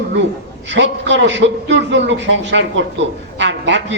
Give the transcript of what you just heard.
লোক, শতকরা 70 জন লোক সংসার করত, আর বাকি।